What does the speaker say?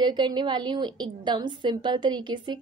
करने वाली हूँ एकदम सिंपल तरीके से।